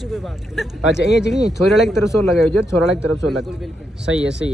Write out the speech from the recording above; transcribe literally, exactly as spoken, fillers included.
कोई बात नहीं। अच्छा ये जगह छोरे वाले की तरफ से अलग है जो छोरा वाले की तरफ से अलग। बिल्कुल बिल्कुल सही है सही।